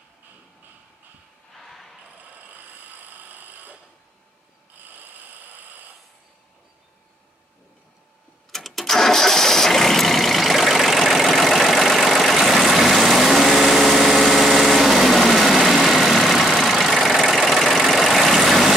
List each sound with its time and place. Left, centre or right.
1.5 s a sound: centre
2.1 s vehicle: right
8.5 s engine starting: centre
17.9 s vehicle: centre